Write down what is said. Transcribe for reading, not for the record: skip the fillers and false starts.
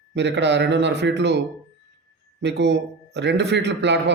మీరు ఇక్కడ 2.5 ఫీట్లు, మీకు 2 ఫీట్లు ప్లాట్ఫామ్.